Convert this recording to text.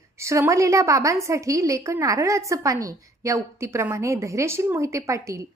श्रमलेल्या बाबांसाठी लेक नारळाचं पाणी या उक्तीप्रमाणे धैर्यशील मोहिते पाटील.